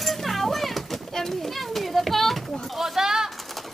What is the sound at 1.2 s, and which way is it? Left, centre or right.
Children playing, centre.